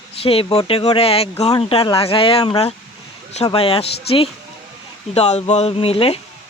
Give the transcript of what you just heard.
সেই বোটে করে 1 ঘন্টা লাগায় আমরা সবাই আসছি দলবল মিলে।